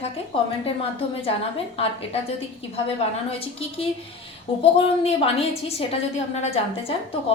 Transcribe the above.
থাকে কমেন্টের মাধ্যমে জানাবেন। আর এটা যদি কিভাবে বানানো হয়েছে, কি কি উপকরণ দিয়ে বানিয়েছি সেটা যদি আপনারা জানতে চান তো।